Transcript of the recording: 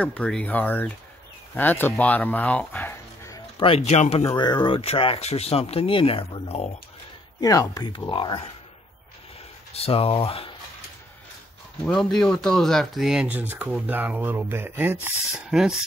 Pretty hard. That's a bottom out. Probably jumping the railroad tracks or something. You never know. You know how people are. So we'll deal with those after the engine's cooled down a little bit. It's